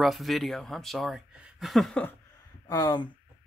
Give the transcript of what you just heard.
Rough video. I'm sorry.